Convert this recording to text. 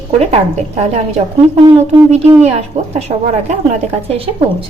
করে রাখবেন, তাহলে আমি যখনই কোনো নতুন ভিডিও নিয়ে আসবো তা সবার আগে আপনাদের কাছে এসে পৌঁছাবে।